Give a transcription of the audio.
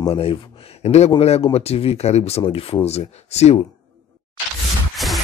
Maana hivyo, endelea kuangalia Gomba TV, karibu sana ujifunze. See you.